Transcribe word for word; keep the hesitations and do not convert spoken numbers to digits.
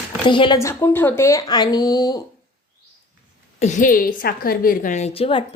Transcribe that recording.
तर ह्याला झाकून ठेवते आणि हे साखर विरघळण्याची वाट.